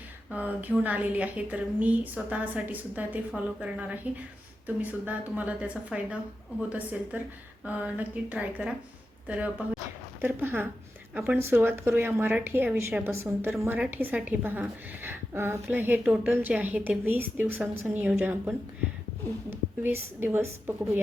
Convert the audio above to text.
घेऊन आलेली आहे. तर मी स्वतःसाठी सुद्धा ते फॉलो करणार आहे. तुम्हीसुद्धा तुम्हाला त्याचा फायदा होत असेल तर नक्की ट्राय करा. तर पाहू. तर पहा, आपण सुरुवात करूया मराठी या विषयापासून. तर मराठीसाठी पहा, आपलं हे टोटल जे आहे ते 20 दिवसांचं नियोजन आपण 20 दिवस पकडूया.